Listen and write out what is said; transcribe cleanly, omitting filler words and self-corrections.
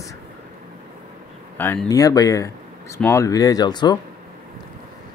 And nearby a small village also.